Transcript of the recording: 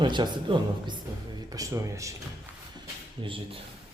Ну, сейчас иду, оно в почтовом ящике лежит.